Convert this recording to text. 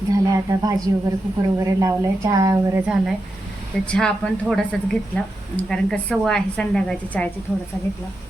झालं आता भाजी वगैरे, कुकर वगैरे लावलं आहे, चहा वगैरे झाला आहे. तर चहा आपण थोडासाच घेतला, कारण का सवय आहे संध्याकाळची चहाची, थोडासा घेतला.